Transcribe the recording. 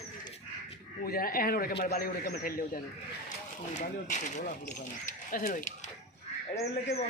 ওই জানা এখন ওরা কেমন বালি ওরা কেমন ঠেললে ওই জানা। বালি হচ্ছে গোলা পুরো। আছে ওই। এটা লেগে।